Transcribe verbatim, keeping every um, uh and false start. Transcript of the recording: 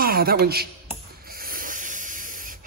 Ah, that went.